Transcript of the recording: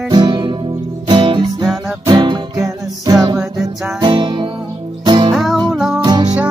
'Cause none of them are gonna stop at the time. How long shall